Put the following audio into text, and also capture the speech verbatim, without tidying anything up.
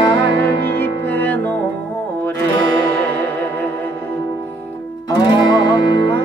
잎의 노래. 엄마.